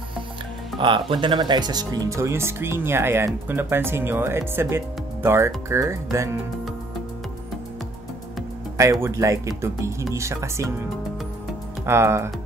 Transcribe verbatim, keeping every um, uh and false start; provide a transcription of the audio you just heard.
Uh, punta naman tayo sa screen. So, yung screen niya, ayan, kung napansin nyo, it's a bit darker than I would like it to be. Hindi siya kasing uh,